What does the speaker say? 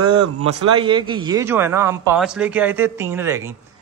मसला ये है कि ये जो है ना, हम 5 लेके आए थे, 3 रह गई।